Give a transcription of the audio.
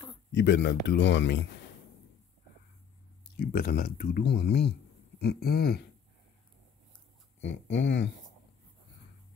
You better not doodle on me. You better not doodle on me. Mm-mm. Mm-mm.